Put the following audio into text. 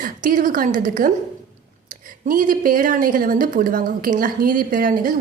தீர்வு காண்றதுக்கு நீதி பேராணைகளை வந்து போடுவாங்க. ஓகேங்களா? நீதி பேராணைகள்.